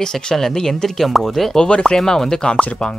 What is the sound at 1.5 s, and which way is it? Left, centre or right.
Speech, left.